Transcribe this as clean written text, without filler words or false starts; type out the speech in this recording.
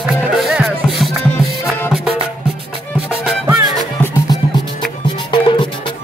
Look at this.